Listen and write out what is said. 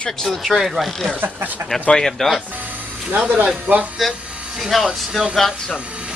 Tricks of the trade right there. That's why you have dogs. Now that I've buffed it, see how it's still got some.